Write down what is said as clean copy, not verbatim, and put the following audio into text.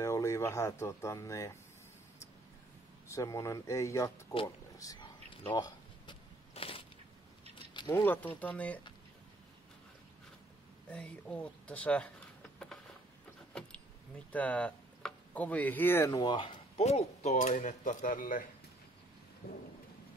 Oli vähän semmonen ei jatkoon versio. No. Mulla ei oo tässä mitään kovin hienoa polttoainetta tälle.